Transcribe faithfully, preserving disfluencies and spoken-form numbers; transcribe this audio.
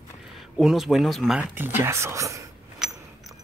Unos buenos martillazos.